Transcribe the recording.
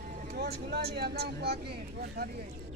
چوٹ کھلا دی، اللہ کو آکھیں، چوٹ ساری ہے۔